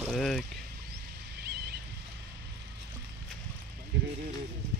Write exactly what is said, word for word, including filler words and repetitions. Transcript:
இரு இரு இரு.